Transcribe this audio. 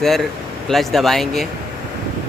Sir clutch दबाएंगे।